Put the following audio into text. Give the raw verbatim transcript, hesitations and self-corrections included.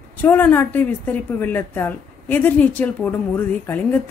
சோழ நாட்டு விஸ்தரிப்பு வெள்ளத்தால் எதிர்நீச்சல் போடும் உறுதி கலிங்கத்து.